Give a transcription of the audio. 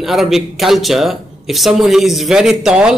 Arabic culture, if someone is very tall,